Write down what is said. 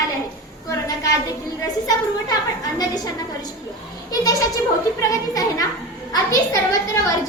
आले आहे. कोरोना काळात देखील लसीचा पुरवठा आपण अन्य देशांना करू शकलो. ही देशाची भौतिक प्रगतीच आहे ना? अति सर्वत्र वर्ज्य.